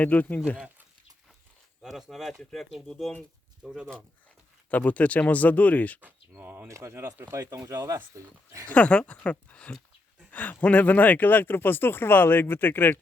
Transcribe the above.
Йдуть ніде. Не. Зараз на вечір крикнув додому, то вже дом. Та бо ти чимось задурюєш. Ну, а вони кожен раз приходять, там вже овес стоїть. Вони б на як електропастух рвали, якби ти крик.